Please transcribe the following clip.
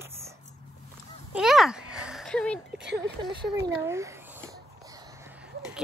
Yeah. Can we finish it right now?